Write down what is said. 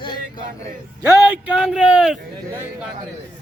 Jai Congress.